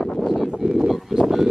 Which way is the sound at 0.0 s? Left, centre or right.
Centre.